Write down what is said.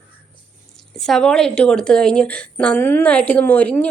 സവോള ഇട്ട് കൊടുത്തു കഴിഞ്ഞ് നന്നായിട്ടിത് മൊരിഞ്ഞ്.